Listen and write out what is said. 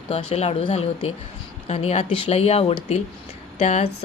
असे लाडू झाले होते आणि आतिशलाही आवडतील. त्याच.